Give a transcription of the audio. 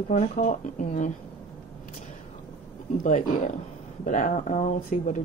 Want to call? But yeah, but I don't see what it.